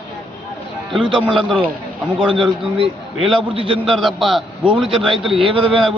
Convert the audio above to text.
తెలుగు తమ్ముళ్ళందరూ అమ్ముకోవడం జరుగుతుంది. వీళ్ళు అభివృద్ధి చెందుతారు తప్ప భూములు ఇచ్చిన రైతులు ఏ విధమైన